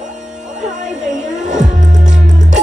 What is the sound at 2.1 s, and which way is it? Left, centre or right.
Music, centre.